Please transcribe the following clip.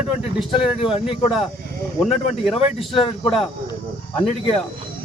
Distillery అన్నీ కూడా ఉన్నటువంటి 20 డిస్టిలరీ కూడా అన్నిటికీ.